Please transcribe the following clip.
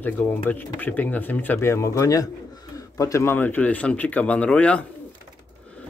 Te gołąbeczki, przepiękna samica w białym ogonie. Potem mamy tutaj samczyka Van Roya.